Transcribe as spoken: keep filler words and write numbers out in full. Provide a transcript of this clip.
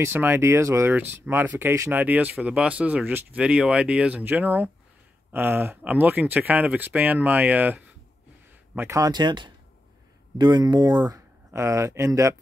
Some ideas, whether it's modification ideas for the buses or just video ideas in general. Uh, I'm looking to kind of expand my, uh, my content, doing more, uh, in-depth.